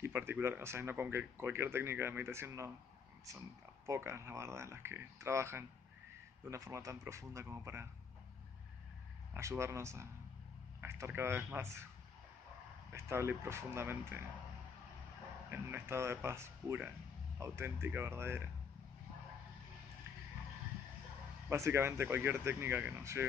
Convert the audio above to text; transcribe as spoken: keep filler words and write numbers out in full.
Y particular, o sea, no con que cualquier técnica de meditación no, son pocas, la verdad, las que trabajan de una forma tan profunda como para ayudarnos a, a estar cada vez más estable y profundamente en un estado de paz pura, auténtica, verdadera. Básicamente cualquier técnica que nos lleve